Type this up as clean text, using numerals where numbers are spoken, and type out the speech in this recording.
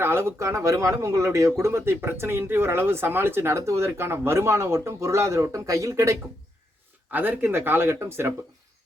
அளவுக்கான வருமானம், உங்களுடைய குடும்பத்தை பிரச்சனையின்றி ஓரளவு சமாளித்து நடத்துவதற்கான வருமான ஓட்டம், பொருளாதார ஓட்டம் கையில் கிடைக்கும். அதற்கு இந்த காலகட்டம் சிறப்பு.